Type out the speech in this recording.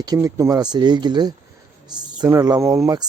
Kimlik numarası ile ilgili sınırlama olmak.